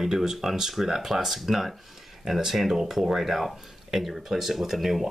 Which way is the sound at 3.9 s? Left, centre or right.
Centre.